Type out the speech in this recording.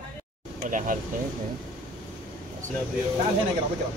ولا هذا. تعال هنا أقرب أقرب.